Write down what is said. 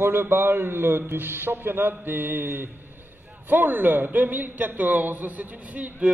Le bal du championnat des Foals 2014. C'est une fille de